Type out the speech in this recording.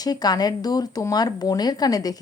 সেই কানের দুল তোমার বোনের কানে দেখে।